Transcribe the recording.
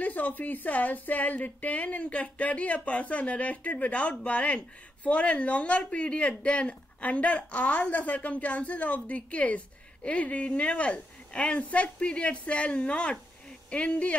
Officer shall detain in custody a person arrested without warrant for a longer period than under all the circumstances of the case is reasonable, and such period shall not in the